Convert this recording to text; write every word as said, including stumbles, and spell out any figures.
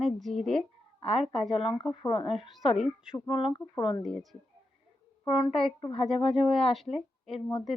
জিরে আর কাঁচা লঙ্কা ফোড়ন, সরি, শুকনো লঙ্কা ফোড়ন দিয়েছি। ফোড়নটা একটু ভাজা ভাজা হয়ে আসলে এর মধ্যে।